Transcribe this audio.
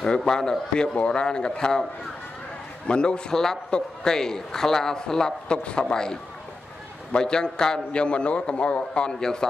បានតែពាក្យបុរាណគេថា មនុស្សស្លាប់ទុកកេរ ខ្លាស្លាប់ទុកស្បែក។ បើចឹងកើតយើងមនុស្សកុំឲ្យអន់ជាងស